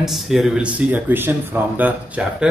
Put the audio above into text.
Here you will see a question from the chapter.